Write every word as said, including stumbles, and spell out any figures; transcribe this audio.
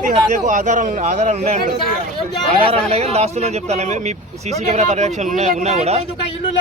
హత్యకు ఆధారాలు ఆధారాలు ఉన్నాయంటారు. ఆధారాలు ఉన్నాయి కానీ దాస్తులని చెప్తాను. మీరు మీ సీసీ కెమెరా పర్యవేక్షణ ఉన్నాయి ఉన్నా కూడా.